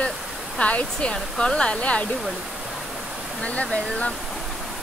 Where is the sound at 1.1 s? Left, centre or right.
Centre.